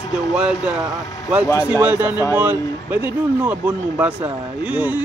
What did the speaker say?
To the wild to see wild animal, but they don't know about Mombasa.